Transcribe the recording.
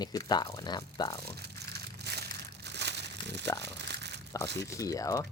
นี่คือเต่านะครับ เต่า นี่เต่า เต่าสีเขียว